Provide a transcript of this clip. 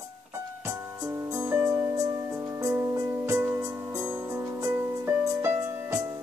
(no speech)